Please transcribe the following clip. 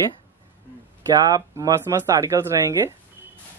क्या मस्त मस्त आर्टिकल्स रहेंगे।